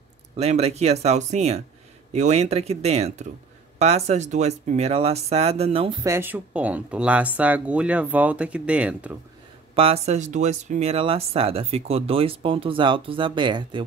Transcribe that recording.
Lembra aqui essa alcinha? Eu entro aqui dentro, passo as duas primeiras laçadas, não fecho o ponto, laça a agulha, volta aqui dentro. Passa as duas primeiras laçadas, ficou dois pontos altos abertos. Eu